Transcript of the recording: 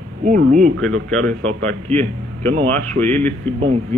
O Lucas, eu quero ressaltar aqui, que eu não acho ele esse bonzinho.